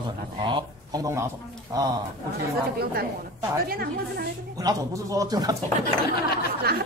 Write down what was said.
好，通通拿走啊，不听这就不用再抹了。这边拿，墨汁拿来这边。我拿走不是说就拿走。